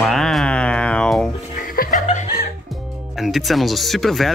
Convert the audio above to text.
Wauw. En dit zijn onze superveilige.